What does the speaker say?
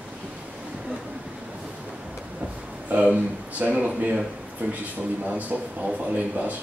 Zijn er nog meer functies van die maanstof, behalve alleen basis?